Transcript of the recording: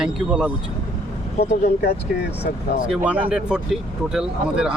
Thank you বলা উচিত। কতজনকে আজকে স্যার? আজকে 140 টোটাল আমাদের।